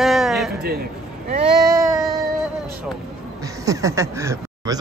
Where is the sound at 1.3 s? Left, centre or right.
Right.